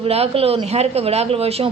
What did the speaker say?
విడాకులు, నిహారిక విడాకుల విషయం.